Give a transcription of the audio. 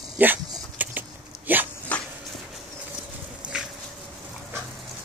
Yeah. Yeah.